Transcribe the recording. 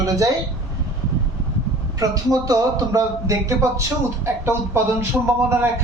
চলে যাই। প্রথমত তোমরা দেখতে পাচ্ছ একটা উৎপাদন সম্ভাবনা রেখা।